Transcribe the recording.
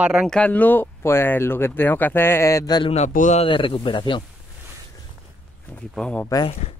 Arrancarlo, pues lo que tenemos que hacer es darle una poda de recuperación. Aquí podemos ver.